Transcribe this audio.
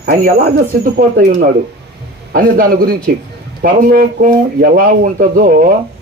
ఆయన ఎలాగ సిద్ధపాటు అయి ఉన్నాడు అనే దాని గురించి, పరలోకం ఎలా ఉంటుందో.